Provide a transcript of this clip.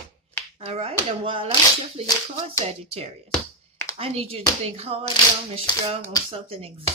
All right, and while I'm shuffling your cards, Sagittarius, I need you to think hard, long, and strong on something.